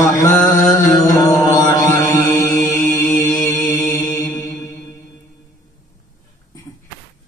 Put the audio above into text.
الرحمن الرحيم.